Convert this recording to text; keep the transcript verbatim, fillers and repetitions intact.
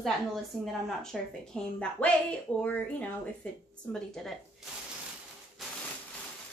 That in the listing that I'm not sure if it came that way or, you know, if it somebody did it.